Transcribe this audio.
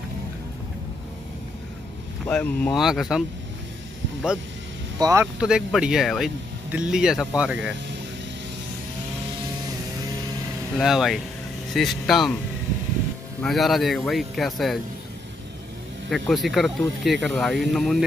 भाई माँ कसम, बस पार्क तो देख बढ़िया है भाई, दिल्ली जैसा पार्क है। ले भाई सिस्टम नज़ारा देख भाई कैसा है। देखो सी करतूत के कर रहा है नमूने।